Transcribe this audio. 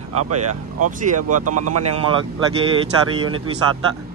Apa ya, opsi ya buat teman-teman yang mau lagi cari unit wisata.